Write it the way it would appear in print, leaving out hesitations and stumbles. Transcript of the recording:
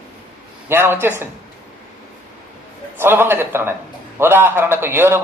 జ్ఞానం వచ్చేసింది. సులభంగా చెప్తున్నాను నేను. ఉదాహరణకు ఏనుగు.